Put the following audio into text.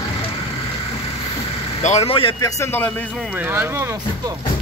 Normalement, il n'y a personne dans la maison, mais... Normalement, mais on sait pas.